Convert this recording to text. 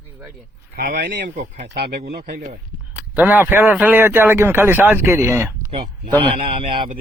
ખાવાય નહીં એમ કહો, સા ભેગું ન ખાઈ લેવાય. તમે આ ફેરો ઠલી અત્યારે લગી ખાલી સાજ કરી અહીંયા. કહો. તમે. ના ના, અમે આ બધી.